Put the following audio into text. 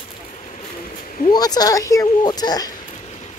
Water, here, water.